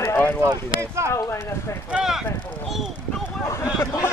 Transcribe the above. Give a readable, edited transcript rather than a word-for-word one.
Unluckiness. Oh, Lane, that's painful. That's painful.